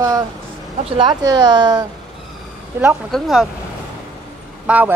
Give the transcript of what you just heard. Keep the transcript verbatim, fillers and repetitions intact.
Nắp xi lát chứ chứ lót nó cứng hơn. Bao bể.